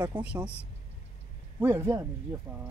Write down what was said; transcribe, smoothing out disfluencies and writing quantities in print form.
La confiance. Oui, elle vient, mais je veux dire, enfin,